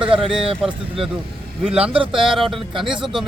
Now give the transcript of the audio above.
Ready అయ్యే పరిస్థితి లేదు. వీళ్ళందరూ తయారవడానికి కనీసం 9